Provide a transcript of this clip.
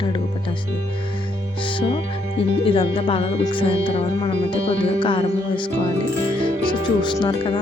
అడుగు పట్టేస్తుంది. సో ఇదంతా బాగా మిక్స్ అయిన తర్వాత మనమైతే కొద్దిగా కారం వేసుకోవాలి. సో చూస్తున్నారు కదా.